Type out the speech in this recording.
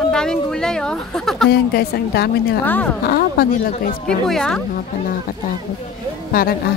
Ang daming gulay, oh. Ayan guys, ang dami nila. Ang haba nila guys. Promise, ang haba, nakakatakot. Parang